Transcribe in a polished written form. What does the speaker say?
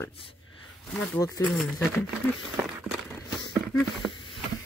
I'm going to have to look through them in a second.